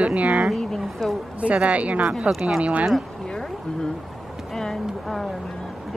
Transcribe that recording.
Boutonniere so that you're not poking anyone. And.